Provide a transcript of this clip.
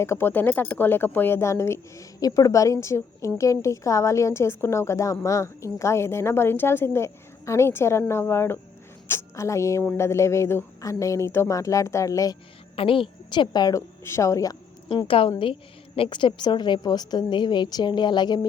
లేకపోతేనే తట్టుకోలేకపోయేదానివి. ఇప్పుడు భరించు, ఇంకేంటి కావాలి అని చేసుకున్నావు కదా అమ్మా, ఇంకా ఏదైనా భరించాల్సిందే అని చరణ్ నవ్వాడు. అలా ఏం ఉండదులే వేదు, అన్నయ్య నీతో మాట్లాడతాడులే అని చెప్పాడు శౌర్య. ఇంకా ఉంది, నెక్స్ట్ ఎపిసోడ్ రేపు వస్తుంది, వెయిట్ చేయండి. అలాగే.